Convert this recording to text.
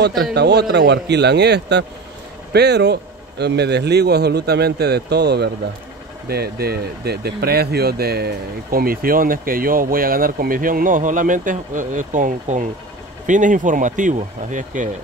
Otra, esta otra, o alquilan esta, pero me desligo absolutamente de todo, ¿verdad? De precios, de comisiones, que yo voy a ganar comisión, no, solamente con fines informativos. Así es que